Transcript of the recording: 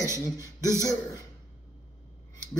Actions deserve.